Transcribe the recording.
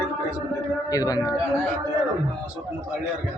Craze ಬಂದೈತಿ. ಇದು ಬಂದ್ಮೇಲೆ. ನಮ್ಮ ಸುತ್ತಮುತ್ತ ಹಳ್ಳಿಯವ್ರಿಗೆ.